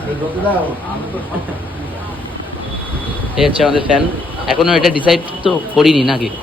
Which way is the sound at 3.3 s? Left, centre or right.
Centre.